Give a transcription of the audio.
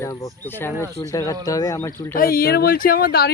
বক্তব্য। আমার চুলটা কাটতে হবে, আমার চুলটা। এর বলছি আমার দাড়ি।